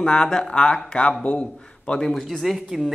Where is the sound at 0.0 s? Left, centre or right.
Centre.